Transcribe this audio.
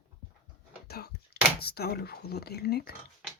Так, ставлю в холодильник.